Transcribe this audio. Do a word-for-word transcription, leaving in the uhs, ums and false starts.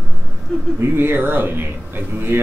Well, you were here early, Nate. Like you were here.